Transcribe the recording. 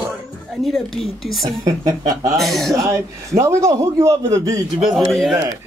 I need a beat, you see. Alright. Now we're gonna hook you up with a beat, you best believe that.